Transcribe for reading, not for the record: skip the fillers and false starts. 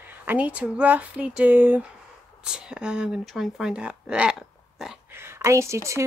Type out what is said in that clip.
I need to roughly do, I'm going to try and find out there. I need to do 2